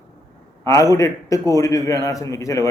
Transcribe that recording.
ആകെ കൂടി 8 കോടി രൂപയാണ് ആ സിനിമയ്ക്ക് ചിലവായത്.